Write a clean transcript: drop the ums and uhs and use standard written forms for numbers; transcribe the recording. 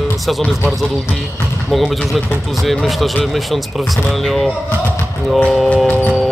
Sezon jest bardzo długi, mogą być różne kontuzje i myślę, że myśląc profesjonalnie o